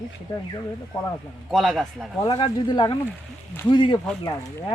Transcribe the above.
সেটা হিসাবে হলো কলা গাছ লাগানো। কলা গাছ লাগানো। কলা গাছ যদি লাগানো দুই দিকে ফল লাভ হবে।